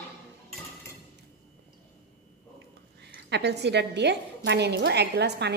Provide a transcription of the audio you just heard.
Apple cedar দিয়ে বানিয়ে নিব। এক গ্লাস পানি।